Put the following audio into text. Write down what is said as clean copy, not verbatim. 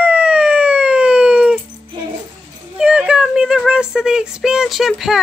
You got me the rest of the expansion pack.